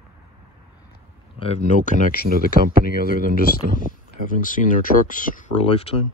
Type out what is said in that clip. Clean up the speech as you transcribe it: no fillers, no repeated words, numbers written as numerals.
I have no connection to the company other than just having seen their trucks for a lifetime.